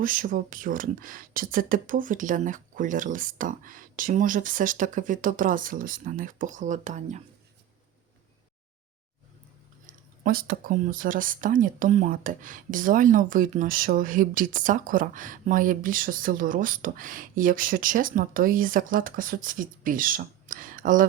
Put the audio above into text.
Вирощував Бьорн, чи це типовий для них колір листа, чи може все ж таки відобразилось на них похолодання. Ось в такому зараз стані томати. Візуально видно, що гібрид сакура має більшу силу росту і, якщо чесно, то її закладка суцвіт більша. Але